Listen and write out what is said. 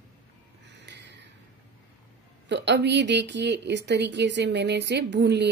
तो अब ये देखिए इस तरीके से मैंने इसे भून लिया।